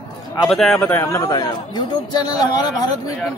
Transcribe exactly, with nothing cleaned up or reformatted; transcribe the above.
आप बताएं, आप बताएं, आपने बताया। यूट्यूब चैनल हमारा भारत मीट।